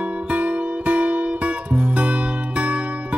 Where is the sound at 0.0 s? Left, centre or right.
Right.